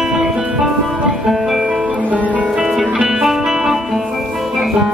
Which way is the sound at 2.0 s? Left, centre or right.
Right.